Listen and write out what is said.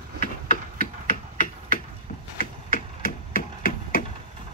(no speech)